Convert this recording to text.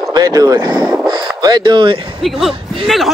Let do it. Let do it. Nigga, look. Nigga.